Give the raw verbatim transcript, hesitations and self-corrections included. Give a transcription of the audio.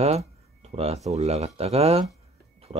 돌아서 올라갔다가.